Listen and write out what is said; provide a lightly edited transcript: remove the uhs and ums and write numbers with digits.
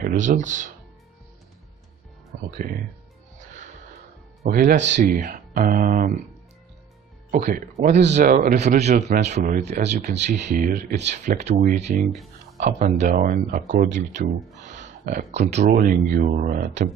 Results. Okay, let's see. Okay, what is the refrigerant mass flow rate? As you can see here, it's fluctuating up and down according to controlling your